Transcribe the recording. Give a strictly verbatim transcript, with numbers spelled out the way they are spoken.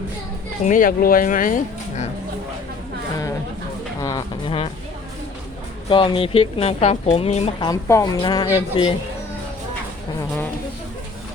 พรุ่งนี้อยากรวยไหมอ่า อ่า อ่านะฮะ ก็มีพริกนะครับผมมีมะขามป้อมนะฮะ FC อ่าฮะ